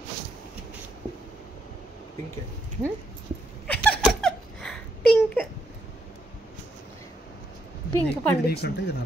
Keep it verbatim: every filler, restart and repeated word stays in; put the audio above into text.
పింకే. Pink pink పండించింది.